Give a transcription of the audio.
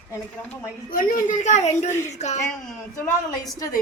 எனக்கு ரொம்ப மகிழ்ச்சி. ஒன்று வந்திருக்கா, ரெண்டு வந்திருக்கா? சொல்லுவாங்கல்ல இஷ்ட.